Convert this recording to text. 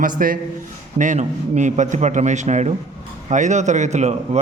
నమస్తే, నేను మీ పత్తిపాటి రమేష్ నాయుడు. 5వ తరగతిలో.